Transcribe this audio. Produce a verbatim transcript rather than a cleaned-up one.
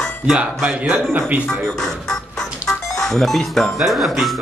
Ya, vale, dale una pista, yo creo. Una pista. Dale una pista.